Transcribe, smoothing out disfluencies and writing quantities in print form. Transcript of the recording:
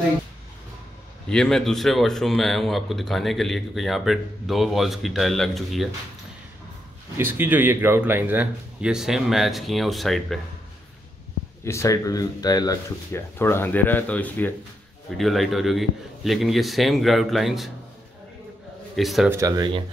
ये मैं दूसरे वॉशरूम में आया हूँ आपको दिखाने के लिए, क्योंकि यहाँ पे दो वॉल्स की टाइल लग चुकी है। इसकी जो ये ग्राउट लाइंस हैं ये सेम मैच की हैं उस साइड पे, इस साइड पे भी टाइल लग चुकी है। थोड़ा अंधेरा है तो इसलिए वीडियो लाइट हो रही होगी, लेकिन ये same grout lines इस तरफ चल रही हैं।